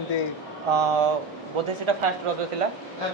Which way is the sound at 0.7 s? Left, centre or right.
Right.